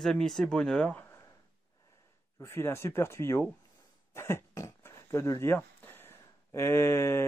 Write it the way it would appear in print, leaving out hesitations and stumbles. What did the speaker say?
Les amis, c'est Bonheur. Je vous file un super tuyau, que de le dire. Et